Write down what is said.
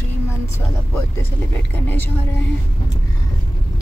3 months वाला birthday celebrate करने जा रहे हैं।